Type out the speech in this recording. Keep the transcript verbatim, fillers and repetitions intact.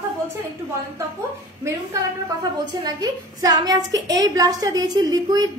বলছেন একটু বলেন তো আপু, মেরুন কালারটার কথা বলছেন নাকি? আমি আজকে এই ব্লাশটা দিয়েছি লিকুইড।